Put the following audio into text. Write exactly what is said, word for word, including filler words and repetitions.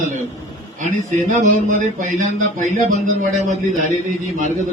झालं आणि सेना भवनमध्ये पहिल्यांदा पहिल्या बंधनवाड्यामधली झालेली जी मार्गदर्शन.